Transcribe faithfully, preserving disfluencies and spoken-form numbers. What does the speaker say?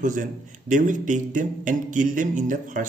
They will take them and kill them in the first.